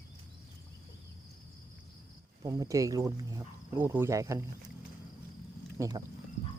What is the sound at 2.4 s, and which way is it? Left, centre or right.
Speech, centre.